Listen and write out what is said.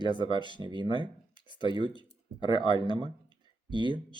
Для завершення війни стають реальними і